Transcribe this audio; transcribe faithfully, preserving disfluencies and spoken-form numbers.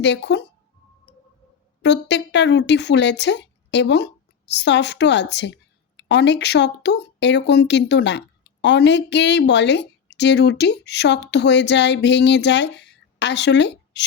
দেখুন, প্রত্যেকটা রুটি ফুলেছে এবং সফটও আছে, অনেক শক্ত এরকম কিন্তু না। অনেকেই বলে যে রুটি শক্ত হয়ে যায়, ভেঙে যায়, আসলে।